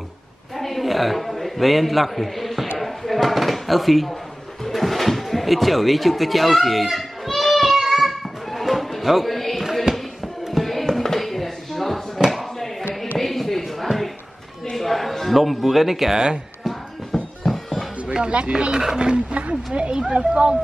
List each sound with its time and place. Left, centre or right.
0.6 s a man's voice: centre
2.8 s drawer open or close: centre
4.6 s speech: centre
7.3 s a sound: centre
7.7 s music: centre
8.5 s music: centre
13.2 s a sound: centre
16.6 s music: centre
18.2 s speech: right
18.7 s speech: centre
18.9 s speech: right
19.3 s speech: right